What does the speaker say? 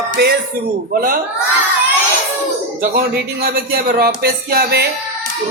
পেশ রু, বলো। যখন রিডিং হবে কি হবে? র পেশ কি হবে?